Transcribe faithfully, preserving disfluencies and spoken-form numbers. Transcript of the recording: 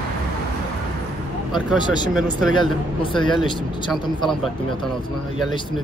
Arkadaşlar, şimdi ben hostele geldim. Hostele yerleştim. Çantamı falan bıraktım yatağın altına. Yerleştim.